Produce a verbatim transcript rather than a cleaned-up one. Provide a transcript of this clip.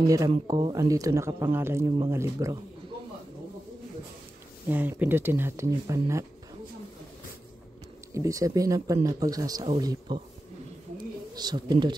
Hiniram ko, andito nakapangalan yung mga libro. Yan, pindutin natin yung panap. Ibig sabihin ng panap, pagsasauli po. So, pindutin.